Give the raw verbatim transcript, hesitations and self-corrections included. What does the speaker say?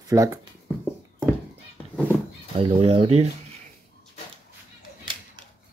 Flac. Ahí lo voy a abrir.